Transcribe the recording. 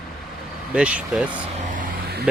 5 vites.